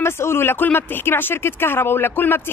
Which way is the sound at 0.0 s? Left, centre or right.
Left.